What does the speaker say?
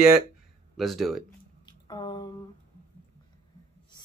Yet. Let's do it.